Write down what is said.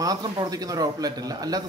മാത്രം പ്രവർത്തിക്കുന്ന ഒരു ഔട്ട്ലെറ്റ് അല്ല, അല്ലാത്ത.